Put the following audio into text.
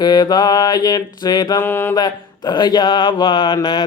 தாயிற் சிறந்த தயாவான.